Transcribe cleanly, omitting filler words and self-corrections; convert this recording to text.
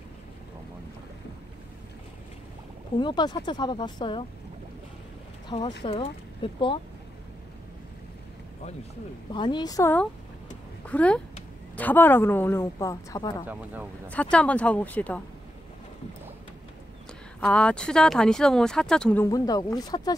공유 오빠 사자 잡아봤어요? 잡았어요? 몇 번? 많이 있어요. 많이 있어요? 그래? 잡아라 그럼 오늘 오빠 잡아라. 사자 한번 잡아보자. 사자 한번 잡아봅시다. 아, 추자 다니시다 보면 사자 종종 본다고. 우리 사자.